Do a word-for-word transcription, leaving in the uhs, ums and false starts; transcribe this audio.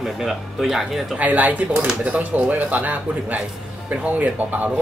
เหมือนเป็นแบบตัวอย่างที่จะจบ ไฮไลท์ที่ปกติมันจะต้องโชว์ไว้ว่าตอนหน้าพูดถึงอะไร เป็นห้องเรียนเปล่าๆแล้วก็